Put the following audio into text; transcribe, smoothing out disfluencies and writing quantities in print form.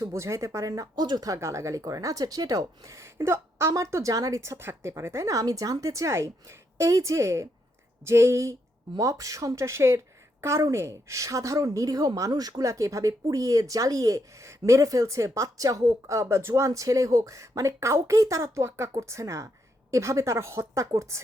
বোঝাইতে পারেন না, অযথা গালাগালি করেন। আচ্ছা সেটাও, কিন্তু আমার তো জানার ইচ্ছা থাকতে পারে, তাই না? আমি জানতে চাই, এই যে যেই মব সন্ত্রাসের কারণে সাধারণ নিরীহ মানুষগুলাকে এভাবে পুড়িয়ে জ্বালিয়ে মেরে ফেলছে, বাচ্চা হোক বা জোয়ান ছেলে হোক, মানে কাউকেই তারা তোয়াক্কা করছে না, এভাবে তারা হত্যা করছে।